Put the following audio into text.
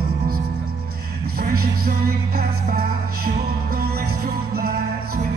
Friendships only pass by, short gone like strobe lights.